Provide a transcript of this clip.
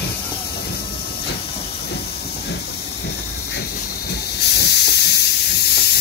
(no speech)